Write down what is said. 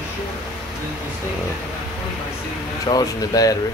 Charging the battery.